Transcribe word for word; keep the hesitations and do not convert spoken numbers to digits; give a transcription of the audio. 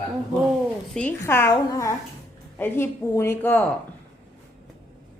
โอ้โห สีขาวนะคะ ไอ้ที่ปูนี่ก็